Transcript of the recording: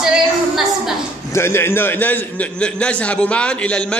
المسبح. نذهب معا إلى.